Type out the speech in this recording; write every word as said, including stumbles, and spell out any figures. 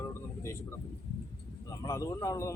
നമുക്ക് ദേഷ്യപ്പെടാൻ പറ്റും. നമ്മളതുകൊണ്ടാണല്ലോ.